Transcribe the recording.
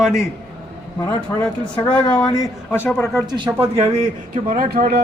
गावांनी, मराठवाड्यातील सगळ्या गावांनी अशा प्रकारची शपथ घ्यावी की मराठवाड्यात.